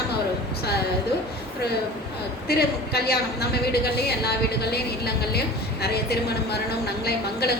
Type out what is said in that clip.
நம்ம ஒரு இது ஒரு கல்யாணம் நம்ம வீடுகள்லேயும் எல்லா வீடுகள்லேயும் இல்லங்கள்லேயும் நிறைய திருமணம் வரணும், மங்கள.